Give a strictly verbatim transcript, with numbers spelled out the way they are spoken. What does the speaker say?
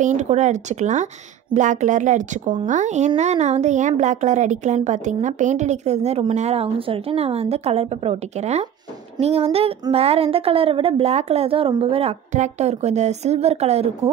Paint கூட அடிச்சுக்கலாம். Black கலரில் அடிச்சுக்கோங்க. ஏன்னா நான் வந்து ஏன் பிளாக் கலர் அடிக்கலைன்னு பார்த்தீங்கன்னா பெயிண்ட் அடிக்கிறது வந்து ரொம்ப நேரம் ஆகும்னு சொல்லிட்டு நான் வந்து கலர் பேப்பர் ஒட்டிக்கிறேன். நீங்கள் வந்து வேறு எந்த கலரை விட பிளாக் கலர் தான் ரொம்பவே அட்ராக்டாக இருக்கும். இந்த சில்வர் கலர் இருக்கும்.